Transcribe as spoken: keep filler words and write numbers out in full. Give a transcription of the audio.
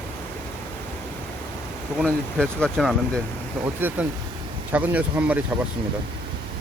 저거는 배스 같지는 않은데 어찌됐든 작은 녀석 한 마리 잡았습니다.